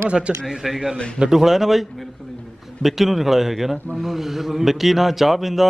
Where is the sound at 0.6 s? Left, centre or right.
Centre.